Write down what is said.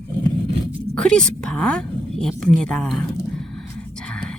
크리스파 예쁩니다. 자,